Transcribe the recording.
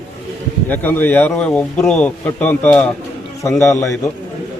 ಯಾಕಂದರೆ ಯಾರೋ ಒಬ್ಬರು ಕಟ್ಟುವಂಥ ಸಂಘ ಅಲ್ಲ ಇದು.